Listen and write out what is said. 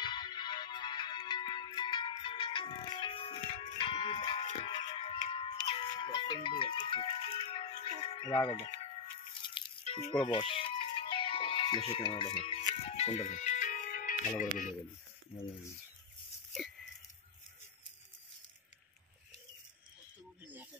রাগ ওটা। চুপ করে বস, বসে ক্যামেরাটা ধর, ফোনটা ধর, ভালো করে ভিডিও করবি।